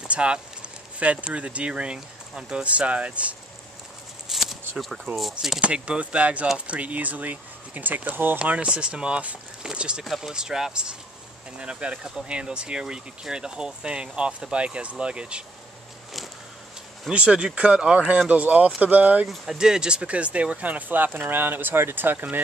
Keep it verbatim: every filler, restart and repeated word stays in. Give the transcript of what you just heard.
The top, fed through the D-ring on both sides. Super cool. So you can take both bags off pretty easily. You can take the whole harness system off with just a couple of straps. And then I've got a couple handles here where you could carry the whole thing off the bike as luggage. And you said you cut our handles off the bag? I did, just because they were kind of flapping around. It was hard to tuck them in.